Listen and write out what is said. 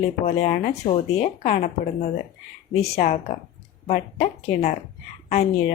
പോലെയാണ് ചോതിയെ കാണപ്പെടുന്നത്. വിശാഖം വട്ടക്കിണർ. അനിഴം.